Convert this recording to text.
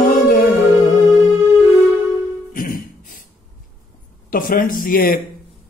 गया। तो फ्रेंड्स, ये